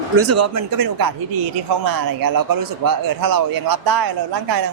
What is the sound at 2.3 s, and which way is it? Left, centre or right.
A man's voice, right.